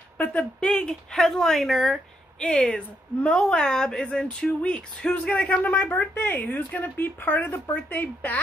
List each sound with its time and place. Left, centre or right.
0.2 s speech: centre
2.4 s speech: centre